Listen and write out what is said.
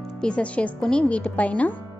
pieces చేసుకుని వీటిపైన